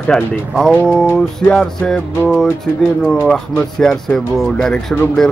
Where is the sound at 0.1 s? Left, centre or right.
Centre.